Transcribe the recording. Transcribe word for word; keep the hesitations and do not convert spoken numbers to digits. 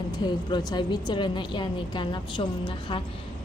นเทิงโปรดใช้วิจารณญาณในการรับชมนะคะ